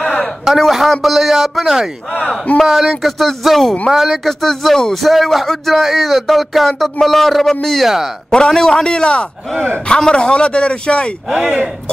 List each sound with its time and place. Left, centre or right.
0.0 s a sound: centre
0.6 s speech: centre
2.1 s a man's voice: left
2.6 s speech: centre
3.9 s speech: centre
5.0 s a man's voice: centre; by 11.1 s left
11.2 s speech: centre